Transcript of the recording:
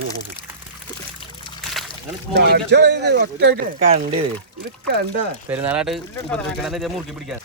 കണ്ട് കണ്ട പെരുന്നാളായിട്ട് ഉപദ്രവിക്കണമെന്ന് മുറുക്കി പിടിക്കാൻ.